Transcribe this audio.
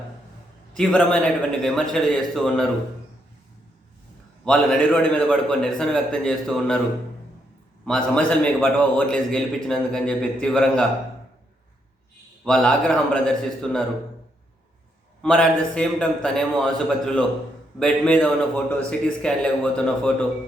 తీవ్రమైనటువంటి విమర్శలు చేస్తూ ఉన్నారు. వాళ్ళు నడి రోడ్డు మీద పడుకొని నిరసన వ్యక్తం చేస్తూ ఉన్నారు. మా సమస్యలు మీకు పట్టవా ఓట్లేసి గెలిపించినందుకని చెప్పి తీవ్రంగా వాళ్ళ ఆగ్రహం ప్రదర్శిస్తున్నారు. మరి at the same time తనేమో ఆసుపత్రిలో బెడ్ మీద ఉన్న photo, CT scan లేకపోతున్న ఫోటో.